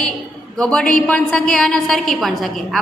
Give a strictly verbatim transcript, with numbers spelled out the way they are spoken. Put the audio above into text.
ગબડી પણ શકે અને સરકી પણ શકે.